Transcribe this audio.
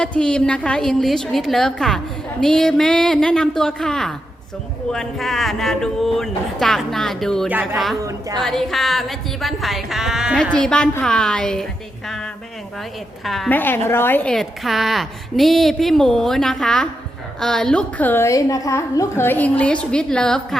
ทีมนะคะ English with Love ค่ะ นี่แม่แนะนำตัวค่ะ สมควรค่ะ นาดูน จากนาดูน จาก นะคะ นาดูนจ้า สวัสดีค่ะ แม่จีบ้านไผ่ค่ะ แม่จีบ้านไผ่ สวัสดีค่ะ แม่แองร้อยเอ็ดค่ะ แม่แอ่งร้อยเอ็ดค่ะ นี่พี่หมูนะคะลูกเขยนะคะ ลูกเขย English with Love ค่ะ